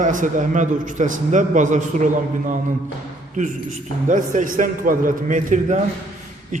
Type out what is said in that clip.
Əsəd Əhmədov küçəsində bazarsur olan binanın düz üstündə 80 kvadrat metrdən.